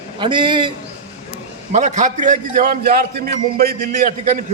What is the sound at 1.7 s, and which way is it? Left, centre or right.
A man's voice, right.